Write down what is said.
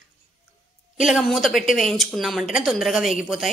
ఇలాగ మూత పెట్టి వేయించుకున్నామంటేనే తొందరగా వేగిపోతాయి.